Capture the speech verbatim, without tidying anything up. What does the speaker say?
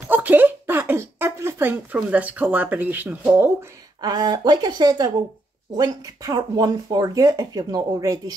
Okay, that is everything from this collaboration haul. Uh, like I said, I will link part one for you if you've not already.